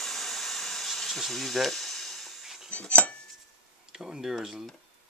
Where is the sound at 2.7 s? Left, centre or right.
Left.